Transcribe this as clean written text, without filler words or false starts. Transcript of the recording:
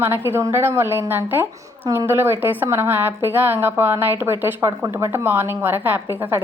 మనకి ఇది ఉండడం వల్ల ఏంటంటే ఇందులో పెట్టేస్తే మనం హ్యాపీగా ఇంకా నైట్ పెట్టేసి పడుకుంటామంటే మార్నింగ్ వరకు హ్యాపీగా.